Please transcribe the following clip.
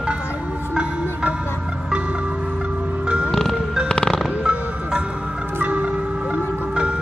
Fireworks and then they go back on. Why is it they stop and then they go back?